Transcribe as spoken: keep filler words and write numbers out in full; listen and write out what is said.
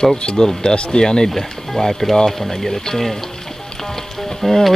Boat's a little dusty. I need to wipe it off when I get a chance. Uh,